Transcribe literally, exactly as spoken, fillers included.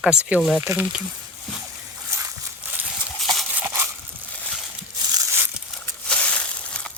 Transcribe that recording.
З фіолетовеньким.